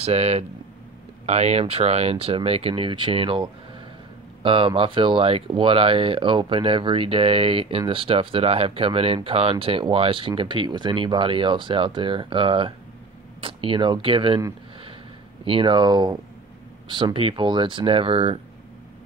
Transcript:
Said, I am trying to make a new channel. I feel like what I open every day and the stuff that I have coming in content-wise can compete with anybody else out there. You know, given, you know, some people that's never